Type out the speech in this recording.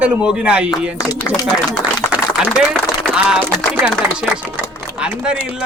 మోగినాయి అని చెప్పి చెప్పాడు. అంటే ఆ ఉక్తికి అంత విశేషం. అందరి ఇళ్ళ.